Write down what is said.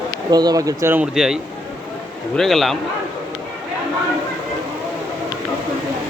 রোজাবাগের চেরামুর দিয়াই ঘুরে গেলাম।